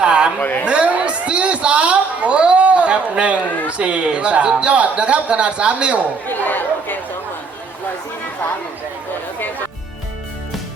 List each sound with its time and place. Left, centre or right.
0.0 s a sound: right
3.7 s speech: right
6.2 s chatter: left